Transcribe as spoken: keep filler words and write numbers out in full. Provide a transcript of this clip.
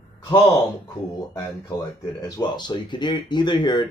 Calm, cool, and collected as well. So you could either hear it.